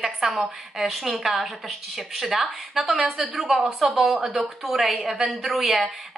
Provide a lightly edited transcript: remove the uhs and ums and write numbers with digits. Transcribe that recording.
Tak samo szminka, że też Ci się przyda. Natomiast drugą osobą, do której wędruje